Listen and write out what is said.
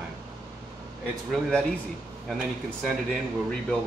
It's really that easy. And then you can send it in, we'll rebuild.